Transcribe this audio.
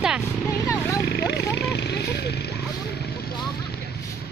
Ta. Đi đâu lâu dữ không biết, ai cũng đi chợ luôn, một giòn á.